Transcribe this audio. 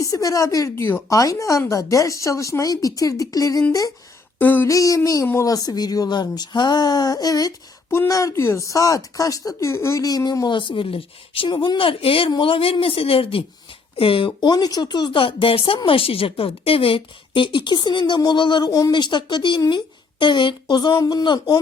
İkisi beraber diyor aynı anda ders çalışmayı bitirdiklerinde öğle yemeği molası veriyorlarmış. Ha evet, bunlar diyor saat kaçta diyor öğle yemeği molası verilir. Şimdi bunlar eğer mola vermeselerdi 13.30'da derse mi başlayacaklardı? Evet. İkisinin de molaları 15 dakika değil mi? Evet. O zaman bundan